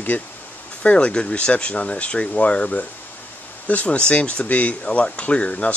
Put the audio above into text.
Get fairly good reception on that straight wire, but this one seems to be a lot clearer, not